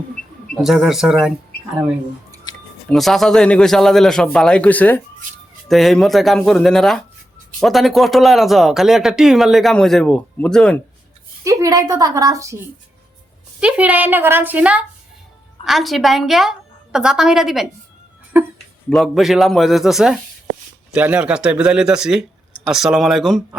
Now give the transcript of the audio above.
জাগার সরাইন। চাচা যে এনে কইছে, আল্লাহ দিলে সব বালাই কইছে, তো সেই মতে কাম করুন দেন। এরা ও তানি কষ্ট লাগে না তো, খালি একটা টিভি মারলে কাম হয়ে যাবো, বুঝছেন? টিভিটাই তো তারপর আলসি, টিভিটাই এনে করে আলসি না আলসি ব্যাঙ্গে তো জাতা মেরা দিবেন। ব্লগ বেশি লম্বা হয়ে যাইতেছে, তো আমি আর কাছ থেকে বিদায় লইতেছি। আসসালামু আলাইকুম।